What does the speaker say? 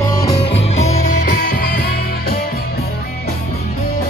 (no speech)